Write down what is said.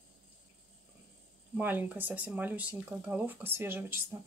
Маленькая, совсем малюсенькая головка свежего чеснока.